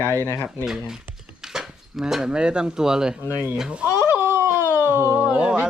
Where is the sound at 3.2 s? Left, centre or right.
Right.